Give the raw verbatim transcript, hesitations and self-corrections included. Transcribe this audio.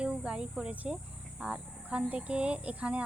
কেউ গাড়ি করেছে, আর ওখান থেকে এখানে।